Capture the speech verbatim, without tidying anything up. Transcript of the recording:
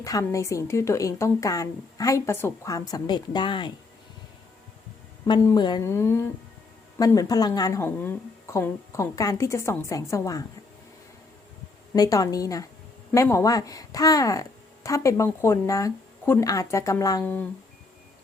ทำในสิ่งที่ตัวเองต้องการให้ประสบความสำเร็จได้ มันเหมือน มันเหมือนพลังงานของของของการที่จะส่องแสงสว่าง ในตอนนี้นะ แม่หมอว่าถ้าถ้าเป็นบางคนนะ คุณอาจจะกำลัง